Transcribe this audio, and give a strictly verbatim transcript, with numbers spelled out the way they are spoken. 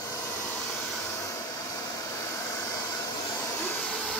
(no speech)